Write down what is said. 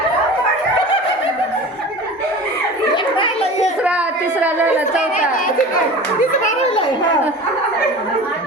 एक राहिला, एक. तिसरा, तिसरा झाला, चौथा. तिसरा राहिलाय, हा.